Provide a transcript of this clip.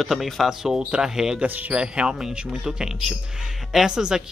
Eu também faço outra rega se estiver realmente muito quente. Essas aqui